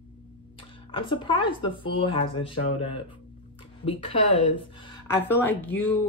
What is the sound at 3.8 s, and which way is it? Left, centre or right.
Speech, centre.